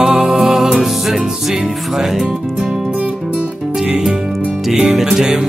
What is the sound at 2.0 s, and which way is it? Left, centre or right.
Speech, centre.